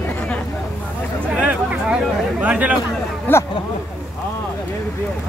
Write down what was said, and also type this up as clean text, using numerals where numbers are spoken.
बाहर चलो।